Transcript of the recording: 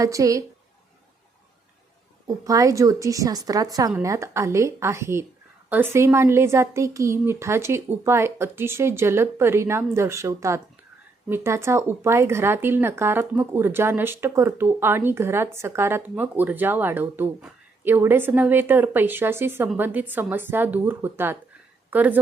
मिठाचे उपाय ज्योतिषशास्त्रात सांगण्यात आले आहेत. असे मानले जाते की मिठाचे उपाय अतिशय जलद परिणाम दर्शवतात. मिठाचा उपाय घरातील नकारात्मक ऊर्जा नष्ट करतो आणि घरात सकारात्मक ऊर्जा वाढवतो. एवढेच नव्हे तर पैशाशी संबंधित समस्या दूर होतात. कर्ज.